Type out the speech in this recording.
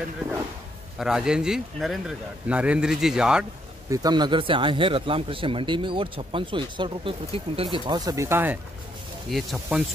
राजेंद्र जी, नरेंद्र जाट, नरेंद्र जी जाट प्रीतम नगर से आए हैं रतलाम कृषि मंडी में और 5661 रुपये प्रति क्विंटल के भाव से बिका है। ये 5600।